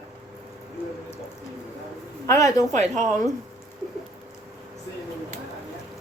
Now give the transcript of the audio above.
อร่อยตรงฝอยทอง